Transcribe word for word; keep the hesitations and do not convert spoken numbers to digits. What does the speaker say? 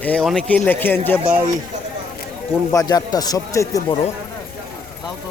অনেকেই লেখেন যে ভাই কোন বাজারটা সবচাইতে বড়।